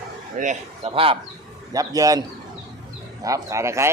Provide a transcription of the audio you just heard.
นี่เลยสภาพยับเยิน ครับขาตะไคร้